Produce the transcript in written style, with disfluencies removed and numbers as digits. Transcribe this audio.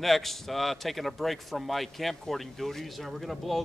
Next, taking a break from my camcording duties, and we're going to blow